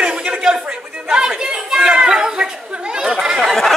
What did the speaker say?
We're going to go for it. We're going to go for it. Here we go, quick, quick.